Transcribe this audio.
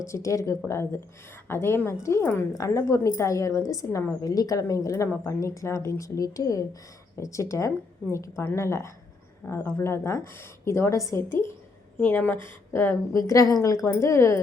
வச்சுட்டே இருக்கக்கூடாது. அதே மாதிரி அன்னபூர்ணி தாயார் வந்து சரி நம்ம வெள்ளிக்கிழமைங்களை நம்ம பண்ணிக்கலாம் அப்படின்னு சொல்லிட்டு வச்சுட்டேன். இன்றைக்கி பண்ணலை, அவ்வளோதான். இதோடு சேர்த்து இனி நம்ம விக்கிரகங்களுக்கு வந்து.